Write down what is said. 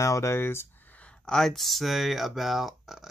Nowadays, I'd say about